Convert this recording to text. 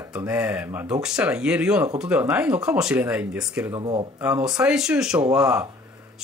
まあ、読者が言えるようなことではないのかもしれないんですけれども、最終章は、